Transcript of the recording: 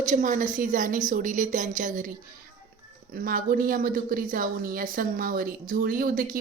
मानसी जाणे सोडिले त्यांच्या घरी. मागोनिया मधुकरी जाऊनिया संगमावरी. झोळी उदकी.